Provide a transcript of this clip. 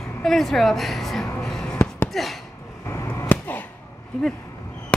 I'm gonna throw up. So. Even.